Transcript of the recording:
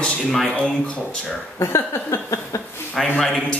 In my own culture. I am writing.